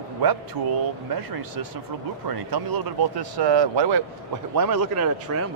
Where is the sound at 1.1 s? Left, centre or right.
Right.